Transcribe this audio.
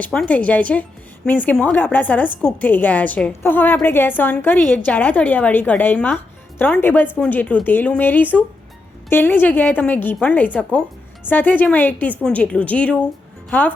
પણ થઈ જાય છે, મીન્સ કે મગ આપણા સરસ કૂક થઈ ગયા છે. તો હવે આપણે ગેસ ઓન કરી એક જાડા તળિયાવાળી કઢાઈમાં 3 ટેબલ સ્પૂન જેટલું તેલ ઉમેરીશું. તેલની જગ્યાએ તમે ઘી પણ લઈ શકો. સાથે જ એમાં 1 ટીસ્પૂન જેટલું જીરું, હાફ